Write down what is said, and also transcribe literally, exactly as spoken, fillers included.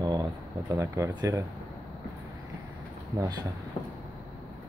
Вот, вот она квартира наша.